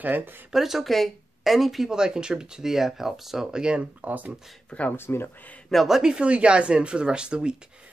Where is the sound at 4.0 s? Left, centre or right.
Right.